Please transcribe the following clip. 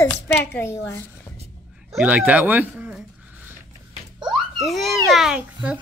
The sparkly one. You like that one? Uh-huh. This is like